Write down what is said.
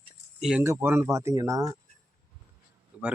எங்கே போகிறேன்னு பார்த்தீங்கன்னா.